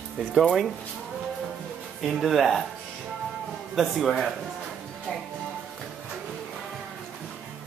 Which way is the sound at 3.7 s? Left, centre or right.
Centre.